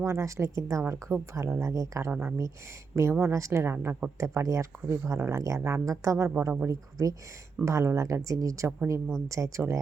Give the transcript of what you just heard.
মেহমান আসলে কিন্তু আমার খুব ভালো লাগে, কারণ আমি মেহমান আসলে রান্না করতে পারি আর খুবই ভালো লাগে। আর রান্না তো আমার বরাবরই খুবই ভালো লাগার জিনিস, যখনই মন চায় চলে।